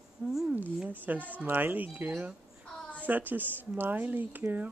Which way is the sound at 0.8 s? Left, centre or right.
Right.